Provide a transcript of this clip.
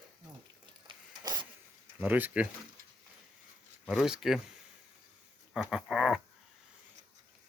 Маруськи. Маруськи. Ха-ха-ха.